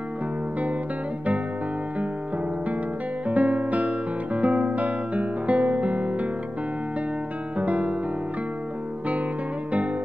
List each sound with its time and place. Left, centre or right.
3.3 s music: right
7.5 s music: right